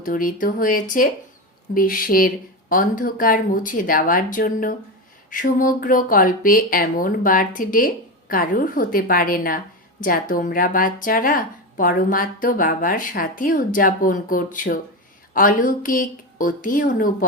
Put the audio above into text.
অবতরিত হয়েছে বিশ্বের অন্ধকার মুছে দেওয়ার জন্য। সমগ্র কল্পে এমন বার্থডে কারুর হতে পারে না, যা তোমরা বাচ্চারা পরমাত্ম বাবার সাথে উদযাপন করছো। অলৌকিক, অতি অনুপম।